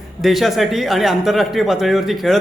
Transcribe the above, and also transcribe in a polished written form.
देशासाठी आणि आंतरराष्ट्रीय पातळीवरती खेळत.